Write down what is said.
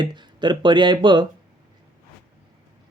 तर पर्याय ब.